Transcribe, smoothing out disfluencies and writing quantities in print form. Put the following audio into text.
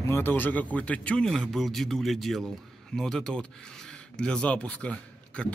Но это уже какой-то тюнинг был, дедуля делал. Но вот это вот для запуска.